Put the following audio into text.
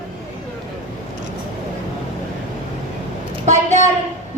15.